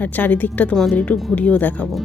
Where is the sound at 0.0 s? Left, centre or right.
Left.